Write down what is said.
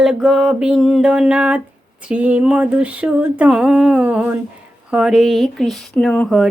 Gobindanath Shri Madhusudan, Hare Krishna Hare.